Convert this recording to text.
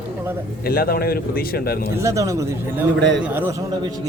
വളരെ. എല്ലാ തവണയും ഒരു പ്രതീക്ഷ ഉണ്ടായിരുന്നു. എല്ലാ തവണയും പ്രതീക്ഷ. എല്ലാ 6 വർഷം കൊണ്ട് അപേക്ഷിക്കുക.